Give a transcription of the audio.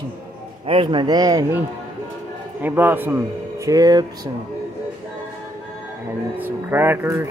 There's my dad. He bought some chips and some crackers.